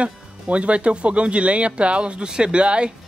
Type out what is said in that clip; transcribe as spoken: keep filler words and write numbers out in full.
Onde vai ter o fogão de lenha para aulas do Sebrae.